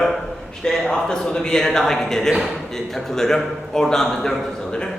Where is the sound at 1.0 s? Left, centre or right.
Centre.